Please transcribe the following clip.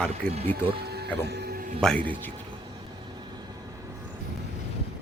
পার্কের ভিতর এবং বাহিরের চিত্র।